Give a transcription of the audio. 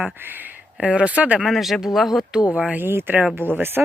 Розсада в мене вже була готова, її треба було висаджувати.